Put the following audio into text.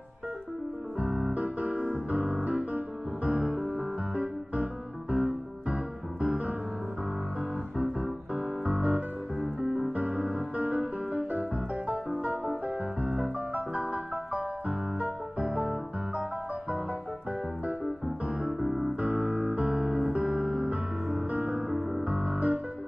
(no speech)